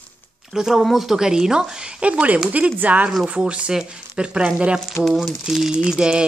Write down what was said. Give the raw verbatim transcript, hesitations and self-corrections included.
Lo trovo molto carino e volevo utilizzarlo forse per prendere appunti, idee.